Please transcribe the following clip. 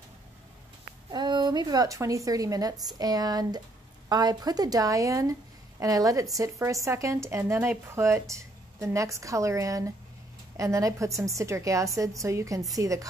oh, maybe about 20-30 minutes, and I put the dye in and I let it sit for a second, and then I put the next color in, and then I put some citric acid so you can see the